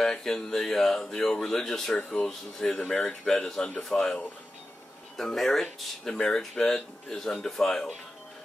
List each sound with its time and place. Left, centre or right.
0.0 s speech: centre